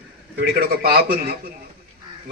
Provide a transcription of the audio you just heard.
ఇప్పుడు ఇక్కడ ఒక పాప ఉంది.